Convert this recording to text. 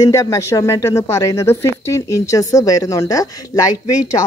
ഇതിന്റെ മെഷർമെൻറ്റ് എന്ന് പറയുന്നത് 15 ഇഞ്ചസ് വരുന്നുണ്ട്. Light weight.